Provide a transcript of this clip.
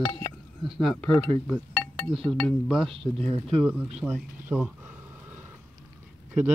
It's not perfect, but this has been busted here too, it looks like. So could